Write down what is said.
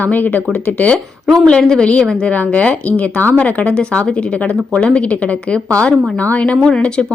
தாமரை கிட்ட கொடுத்துட்டு ரூம்ல இருந்து வெளியே வந்துடுறாங்க. இங்க தாமரை கடந்து சாவித்திரிகிட்ட கடந்து புலம்பிக்கிட்டு கிடக்கு. பாருமா, நான் என்னமோ நினைச்சு.